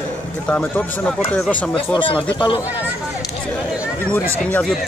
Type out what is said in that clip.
Και τα μετώπισαν, οπότε δώσαμε χώρο στον αντίπαλο. Δημιούργησε και μια-δύο.